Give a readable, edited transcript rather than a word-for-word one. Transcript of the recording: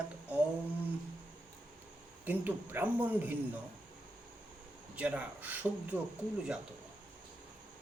ওম। কিন্তু ব্রাহ্মণ ভিন্ন, যারা শূদ্র কুলজাত।